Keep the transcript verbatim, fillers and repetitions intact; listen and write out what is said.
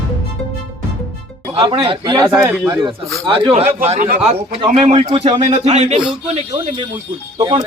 આપણે પીઆઈ સાહેબ, આ જો આ તમે મૂક્યું છે, અમે નથી મૂક્યું. મેં મૂક્યું ને, કહું ને, મેં મૂક્યું. તો પણ.